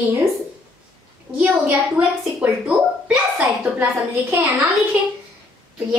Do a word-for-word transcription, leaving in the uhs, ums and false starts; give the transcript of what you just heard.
Means ये हो गया two x equal to plus five, तो प्लस हम लिखें या ना लिखें, तो ये।